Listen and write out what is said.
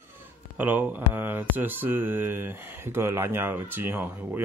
Hello，这是一个蓝牙耳机哈，我用。